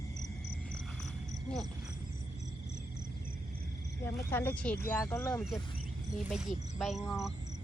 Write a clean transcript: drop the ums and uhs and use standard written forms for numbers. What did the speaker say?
เนี่ย ยังไม่ทันได้ฉีดยาก็เริ่มจะมีใบหยิกใบงอ